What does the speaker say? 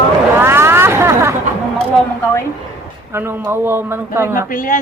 Ah! Anong mauwaw man ka eh? Anong mauwaw man ka nga? Mapilian.